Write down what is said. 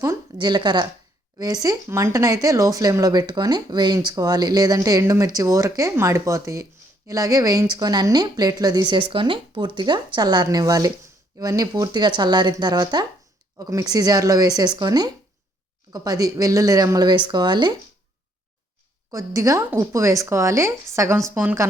Spoon జీలకర్ర వేసి మంటనైతే లో ఫ్లేమ్లో పెట్టుకొని వేయించుకోవాలి. లేదంటే ఎండుమిర్చి ఊరకే మాడిపోతాయి. ఇలాగే వేయించుకొని అన్నీ ప్లేట్లో తీసేసుకొని పూర్తిగా చల్లారనివ్వాలి. ఇవన్నీ పూర్తిగా చల్లారిన తర్వాత ఒక మిక్సీ జార్లో వేసేసుకొని ఒక 10 వెల్లుల్లి రెమ్మలు వేసుకోవాలి. కొద్దిగా ఉప్పు వేసుకోవాలి. సగం స్పూన్ కన్నా.